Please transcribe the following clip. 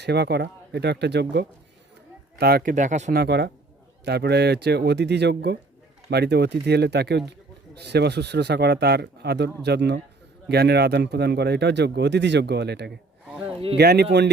সেবা করা, এটা একটা যজ্ঞ, তাকে দেখাশোনা করা। তারপরে হচ্ছে অতিথি যজ্ঞ, বাড়িতে অতিথি এলে তাকেও সেবা শুশ্রূষা করা, তার আদর যত্ন, জ্ঞানের আদান প্রদান করা, এটাও যজ্ঞ, অতিথি যজ্ঞ বলে এটাকে। জ্ঞানী পণ্ডিত।